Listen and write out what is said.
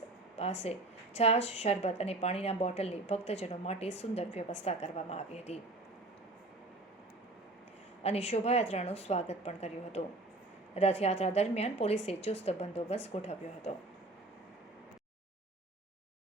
પાસે છાશ, શરબત અને પાણીના બોટલની ભક્તજનો માટે સુંદર વ્યવસ્થા કરવામાં આવી હતી અને શોભાયાત્રાનું સ્વાગત પણ કર્યું હતું. રથયાત્રા દરમિયાન પોલીસે ચુસ્ત બંદોબસ્ત ગોઠવ્યો હતો.